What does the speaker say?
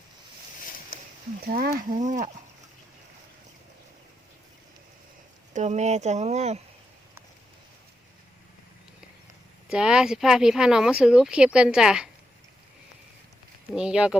จ้าถึงแล้ว ตัวแม่จะงามๆ จ้าสิพาพี่พาน้องมาสรุปคลิปกันจ้ะ นี่ยอดก็